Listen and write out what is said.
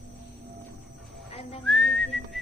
അതെന്താ അങ്ങനെ ചോദിച്ചേ?